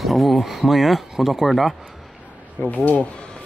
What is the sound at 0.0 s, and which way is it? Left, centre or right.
Speech, centre.